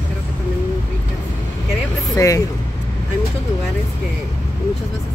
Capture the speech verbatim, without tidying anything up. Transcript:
Creo que también muy ricas. Creo que sí, Sí. hemos ido. Hay muchos lugares que muchas veces.